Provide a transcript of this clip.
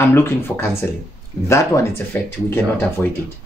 I'm looking for counseling. That one, it's a fact. We cannot avoid it.